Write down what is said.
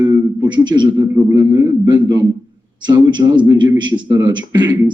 Poczucie, że te problemy będą cały czas, będziemy się starać.